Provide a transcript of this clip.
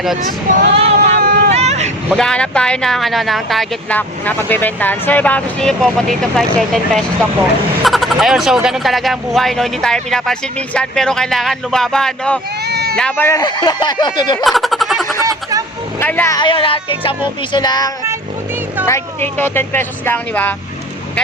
Lods. Maghahanap tayo ng target lock na pagbebentahan. Sir, baka gusto niyo po, potato fries, sir, 10 pesos lang po. Ayun, so ganun talaga ang buhay, no? Hindi tayo pinapansin minsan, pero kailangan lumaban, no? Laban na laban, di ba? Kaya, ayun, lahat cake, 10 piso lang. Fried potato. Fried potato, 10 pesos lang, di ba?